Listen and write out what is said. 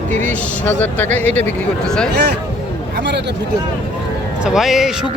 30,000 টাকায় এইটা বিক্রি করতে চাই। আমার এটা ভিডিও। আচ্ছা ভাই, এই শুকনো।